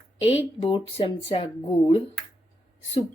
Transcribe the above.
1 बोट चमचा गूळ.